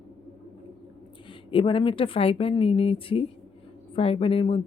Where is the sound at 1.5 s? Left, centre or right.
Left.